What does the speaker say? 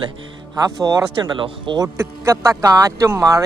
ആ ഫോറസ്റ്റ് ഉണ്ടല്ലോ, ഒടുക്കത്തെ കാറ്റും മഴ.